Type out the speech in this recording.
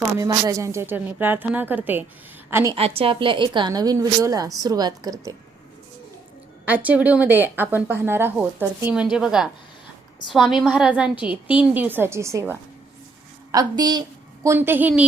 स्वामी महाराजांच्या चरणी प्रार्थना करते आणि आजच्या आपल्या एका नवीन व्हिडिओला सुरुवात करते. आजच्या व्हिडिओमध्ये आपण पाहणार आहोत तर ती म्हणजे बघा, स्वामी महाराजांची 3 दिवसाची सेवा. अगदी कोणतेही